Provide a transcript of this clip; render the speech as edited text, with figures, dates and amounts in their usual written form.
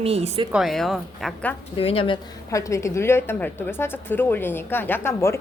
있을 거예요. 약간. 근데 왜냐면 발톱이 이렇게 눌려있던 발톱을 살짝 들어 올리니까 약간 머리.